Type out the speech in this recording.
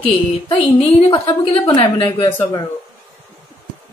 তই এনেই এনেই কথাবোৰ কেলে বনাই বনাই গৈ আছ বাৰু?